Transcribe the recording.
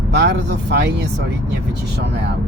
Bardzo fajnie, solidnie wyciszone auto.